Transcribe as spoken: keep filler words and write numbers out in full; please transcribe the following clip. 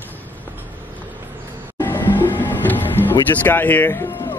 We just got here.